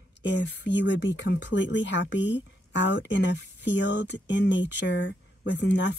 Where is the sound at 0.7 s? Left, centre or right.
Left.